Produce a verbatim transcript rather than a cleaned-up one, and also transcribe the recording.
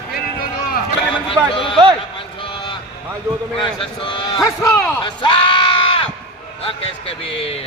મનસુખભાઈ, બોલો. પાંચસો. માલ જો તમે. છસો. છસો. છસો. કે બી.